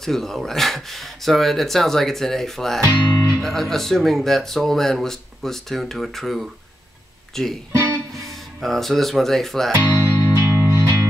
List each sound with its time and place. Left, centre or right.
0.0 s speech: centre
9.8 s music: right